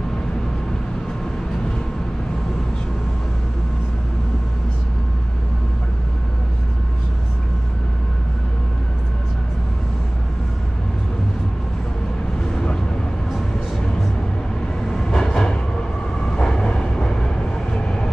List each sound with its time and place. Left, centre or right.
12.5 s vehicle: centre
15.0 s train: centre